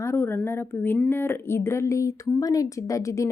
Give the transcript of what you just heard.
ಯಾರು runner up, winner, ಇದರಲ್ಲಿ ತುಂಬಾ ಜಿದ್ದಾಜಿದ್ದಿ.